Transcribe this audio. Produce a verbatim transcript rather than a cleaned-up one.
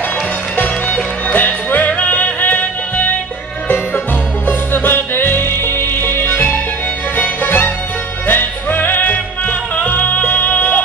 That's where I had labored for most of my days. That's where my heart.